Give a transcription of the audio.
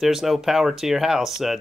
There's no power to your house.